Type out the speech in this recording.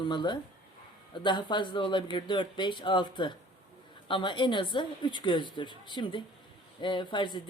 Olmalı. Daha fazla olabilir, 4, 5, 6. Ama en azı 3 gözdür. Şimdi farz edelim.